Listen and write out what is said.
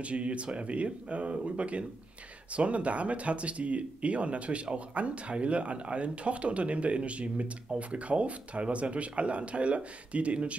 Innogy zur RWE rübergehen, sondern damit hat sich die E.ON natürlich auch Anteile an allen Tochterunternehmen der Innogy mit aufgekauft, teilweise natürlich alle Anteile, die die Innogy